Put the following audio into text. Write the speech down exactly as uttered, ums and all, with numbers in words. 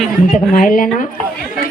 ఇంతకు మా ఇల్లేనా?